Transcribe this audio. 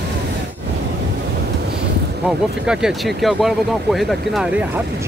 Bom, vou ficar quietinho aqui agora, vou dar uma corrida aqui na areia rapidinho.